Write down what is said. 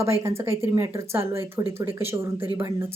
बायकांचं काहीतरी मॅटर चालू आहे, थोडे थोडे कशावरून तरी भांडणं.